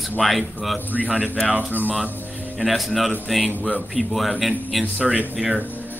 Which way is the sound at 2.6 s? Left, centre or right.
Centre.